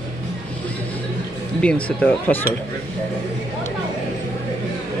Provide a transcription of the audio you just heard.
Beans — это фасоль.